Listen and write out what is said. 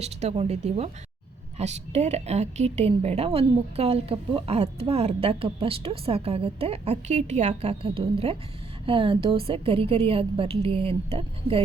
ಎಷ್ಟು ತೊಗೊಂಡಿದ್ದೀವೋ ಅಷ್ಟೇ ಅಕ್ಕಿ ಹಿಟ್ಟೇನು ಬೇಡ, ಒಂದು 3/4 ಕಪ್ಪು ಅಥವಾ ಅರ್ಧ ಕಪ್ಪಷ್ಟು ಸಾಕಾಗುತ್ತೆ. ಅಕ್ಕಿ ಹಿಟ್ಟು ಯಾಕೆ ಹಾಕೋದು ಅಂದರೆ ದೋಸೆ ಗರಿ ಗರಿಯಾಗಿ ಬರಲಿ ಅಂತ.